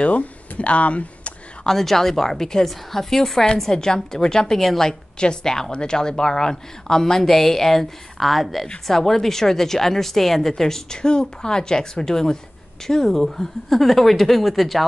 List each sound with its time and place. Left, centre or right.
0.0 s speech: left
1.7 s a woman's voice: centre